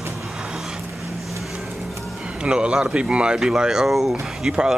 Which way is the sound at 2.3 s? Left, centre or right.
Centre.